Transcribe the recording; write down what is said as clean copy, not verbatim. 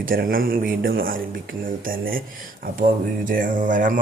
വിതരണം വീണ്ടും ആരംഭിക്കുന്നത് തന്നെ. അപ്പോൾ വരാൻ.